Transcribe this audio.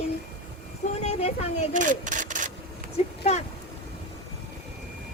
손해배상액을 즉각.